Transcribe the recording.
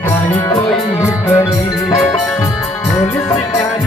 आई कोई करी। बोल।